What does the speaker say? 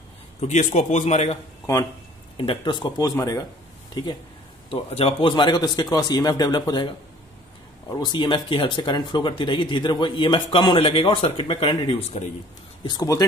क्योंकि इसको अपोज मारेगा कौन, इंडक्टर उसको अपोज मारेगा, ठीक है। तो जब अपोज मारेगा तो इसके cross EMF develop हो जाएगा और उस ईएमएफ की हेल्प से करंट फ्लो करती रहेगी। धीरे धीरे वो ईएमएफ कम होने लगेगा और सर्किट में करंट रिड्यूस करेगी। इसको बोलते हैं।